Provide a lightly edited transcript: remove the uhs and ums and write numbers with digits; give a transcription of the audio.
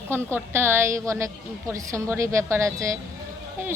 করতে হয়, অনেক পরিশ্রমেরই ব্যাপার আছে। এই।